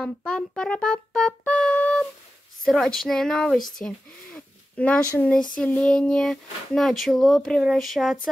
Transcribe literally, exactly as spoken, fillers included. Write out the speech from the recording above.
Пам-пам-пара-пам-пам-пам. Срочные новости. Наше население начало превращаться.